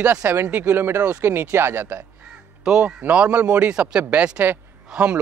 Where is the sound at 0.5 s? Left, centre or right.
Right.